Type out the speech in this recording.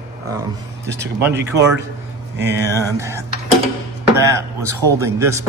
Just took a bungee cord, and that was holding this